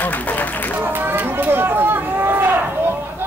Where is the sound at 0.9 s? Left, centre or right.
Right.